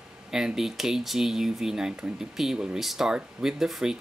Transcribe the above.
And the KGUV 920P will restart with the free